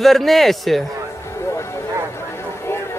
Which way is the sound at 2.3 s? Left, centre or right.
Left.